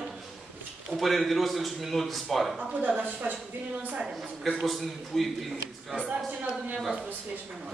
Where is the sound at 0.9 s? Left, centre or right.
Centre.